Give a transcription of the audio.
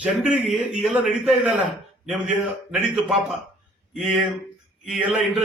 ಜನರಿಗೆ ಈಗೆಲ್ಲ ನಡೀತಾ ಇದೆಯಲ್ಲ, ನಿಮ್ಗೆ ನಡೀತು ಪಾಪ. ಈ ಎಲ್ಲ.